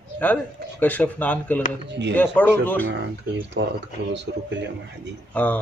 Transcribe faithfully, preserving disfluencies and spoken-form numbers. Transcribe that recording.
याद है? कशफना अनकल क्या पढ़ो जोर। عنك غطاءك فبصرك اليوم حديد। हाँ।